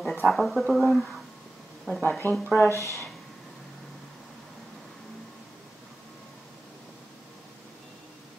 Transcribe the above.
The top of the balloon with my paintbrush.